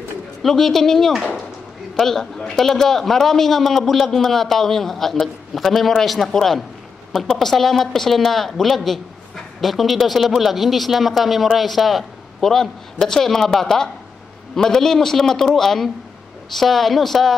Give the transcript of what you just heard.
Lugitin ninyo. Talaga, marami nga mga bulag mga tao yung nakamemorize na Quran. Magpapasalamat pa sila na bulag eh. Dahil kung di daw sila bulag, hindi sila makamemorize sa Quran. That's why mga bata, madali mo sila maturuan sa ano sa.